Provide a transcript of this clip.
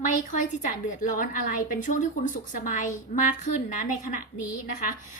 ไม่ค่อยที่จะเดือดร้อนอะไร เป็นช่วงที่คุณสุขสบายมากขึ้นนะในขณะนี้นะคะ